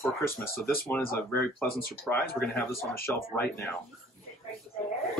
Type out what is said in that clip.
Christmas. So this one is a very pleasant surprise. We're going to have this on the shelf right now.